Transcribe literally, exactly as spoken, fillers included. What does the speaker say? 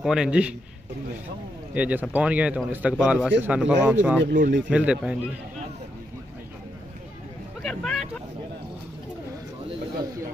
कौन है जी? ये जैसा पहुंच गए तो इस्तकबाल वास्ते सानू अवाम सवाम मिलते पे जी।